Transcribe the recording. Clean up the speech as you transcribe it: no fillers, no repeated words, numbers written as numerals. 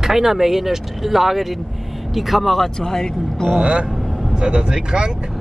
Keiner mehr hier in der Lage, die Kamera zu halten. Boah. Ja, seid ihr seekrank?